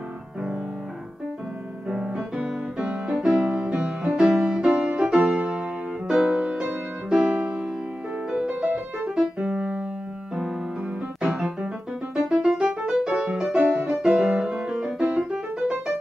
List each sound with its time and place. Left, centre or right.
1.9 s music: centre
8.6 s music: right
9.1 s music: centre
11.1 s music: centre
14.5 s music: right
14.8 s music: centre